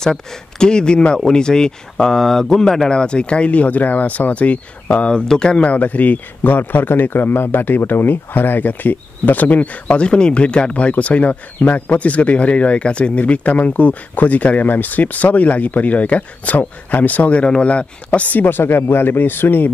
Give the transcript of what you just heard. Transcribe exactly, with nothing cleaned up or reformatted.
साथ केही दिनमा उनी चाहिँ गुम्बा डाँडामा चाहिँ काइली हजुरआमासँग चाहिँ दोकानमा आउँदाखेरि घर फर्कने क्रममा बाटैबाट उनी हराएका थिए। दर्शकबिन, अझै पनि भेटघाट भएको छैन। माघ पच्चिस गते हराइरहेका चाहिँ निर्भीक तामाङको खोजी कार्यमा हामी सबै लागि परिरहेका छौँ। हामी सँगै रहनुहोला। अस्सी वर्षका बुवाले पनि सुने।